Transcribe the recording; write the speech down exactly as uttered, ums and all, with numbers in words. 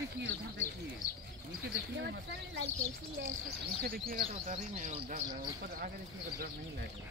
देखिए उधर देखिए, नीचे देखिए मत। नीचे देखिएगा तो डर ही नहीं, डर ऊपर आगे देखिएगा डर नहीं लगेगा।